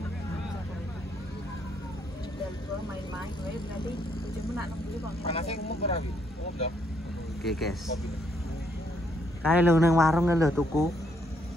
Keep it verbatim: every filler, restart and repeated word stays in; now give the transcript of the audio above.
Telepon main-main wae berarti bojomu nak nang mburi kok ngene. Panasnya umum ora iki? Umum toh? Oke, guys. Kae lho nang warung lho tuku.